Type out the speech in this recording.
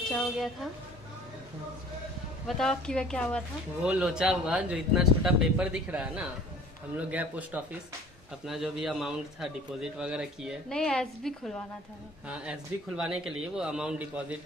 क्या हो गया था बताओ, आपकी वह क्या हुआ था? वो लोचा हुआ जो इतना छोटा पेपर दिख रहा है ना, हम लोग गए पोस्ट ऑफिस, अपना जो भी अमाउंट था डिपॉजिट वगैरह किए। नहीं, एसबी खुलवाना था। हाँ, एसबी खुलवाने के लिए वो अमाउंट डिपॉजिट।